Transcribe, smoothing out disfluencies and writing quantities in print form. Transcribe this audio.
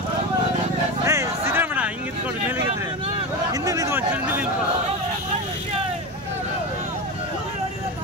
ಏ ಸಿದ್ದರಾಮಣ್ಣ, ಹಿಂಗೆ ನಿಂತ್ಕೊಳ್ಳಿ, ಮೇಲೆ ಹಿಂದೆ ನಿಂತ್ಕೊ, ಹಿಂದೆ ನಿಂತ್ಕೊ.